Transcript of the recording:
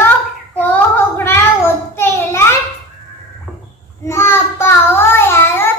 போகக்கூடாது ஒத்தையில. அம்மா அப்பாவோ யாரோ.